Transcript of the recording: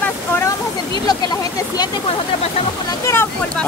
Ahora vamos a sentir lo que la gente siente cuando nosotros pasamos por la gran polvazada.